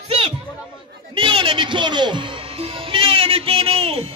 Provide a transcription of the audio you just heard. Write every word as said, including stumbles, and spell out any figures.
Nione mikono, nione mikono.